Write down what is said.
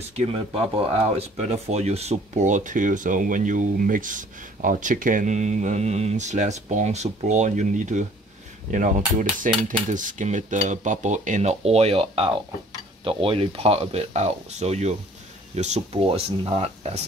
Skim the bubble out. It's better for your soup broth too. So when you mix chicken slash bone soup broth, you need to, you know, do the same thing to skim it the bubble and the oil out, the oily part of it out. So your soup broth is not as